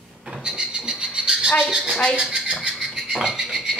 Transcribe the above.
Ai, ai.